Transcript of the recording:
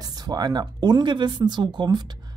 Vor einer ungewissen Zukunft.